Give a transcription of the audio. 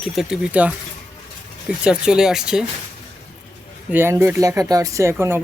কিন্তু টিভিটা পিকচার চলে আসছে, যে অ্যান্ড্রয়েড লেখাটা আসছে। এখন।